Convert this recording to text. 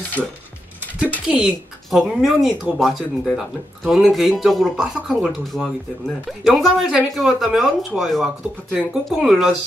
맛있어요. 특히 이 겉면이 더 맛있는데 나는? 저는 개인적으로 바삭한 걸 더 좋아하기 때문에. 영상을 재밌게 보셨다면 좋아요와 구독 버튼 꼭꼭 눌러주시고.